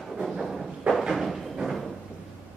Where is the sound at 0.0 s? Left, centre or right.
Centre.